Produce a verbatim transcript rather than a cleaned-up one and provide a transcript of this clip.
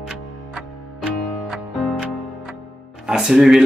Así viví.